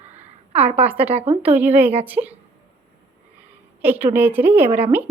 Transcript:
আর পাস্তাটা এখন তৈরি হয়ে গেছে। একটু নেড়ে চেড়েই এবার আমি